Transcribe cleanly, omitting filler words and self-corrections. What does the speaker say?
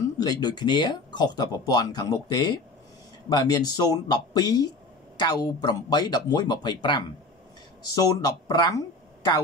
លេខដូចគ្នាខុសតែប្រព័ន្ធខាងមុខទេបាទមាន012 98 11 25 015។